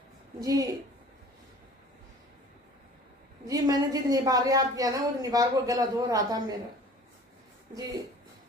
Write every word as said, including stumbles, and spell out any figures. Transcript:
जी जी मैंने जितनी बार याद किया ना उतनी बार वो गलत हो रहा था मेरा। जी।